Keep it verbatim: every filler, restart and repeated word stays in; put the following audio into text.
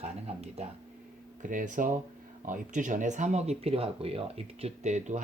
가능합니다. 그래서 어, 입주 전에 삼억이 필요하고요. 입주 때도.